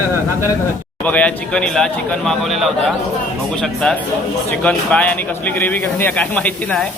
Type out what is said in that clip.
बघा, या चिकन इला चिकन मागवलेला होता, बघू शकता. चिकन फ्राय आणि कसली ग्रेव्ही कसली आहे काय माहिती नाही.